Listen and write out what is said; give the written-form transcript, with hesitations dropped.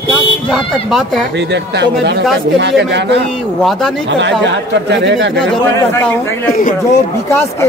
विकास की जहाँ तक बात है तो मैं विकास के लिए मैं कोई वादा नहीं करता हूँ, लेकिन इतना जरूर करता हूँ जो विकास के।